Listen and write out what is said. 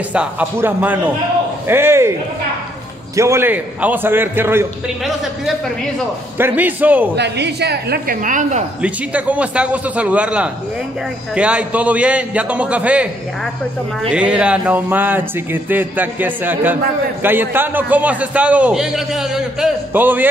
Está a puras manos. ¡Ey! ¿Qué huele? Vamos a ver qué rollo. Primero se pide permiso. ¡Permiso! La Licha es la que manda. Lichita, ¿cómo está? Gusto saludarla. Bien, gracias. ¿Qué hay? ¿Todo bien? ¿Ya tomó café? Ya estoy tomando. Era nomás, chiquitita, que saca. Cayetano, ¿cómo has estado? Bien, gracias a Dios. ¿Y ustedes? ¿Todo bien?